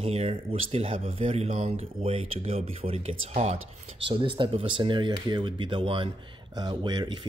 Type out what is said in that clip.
Here, we'll still have a very long way to go before it gets hot. So this type of a scenario here would be the one where if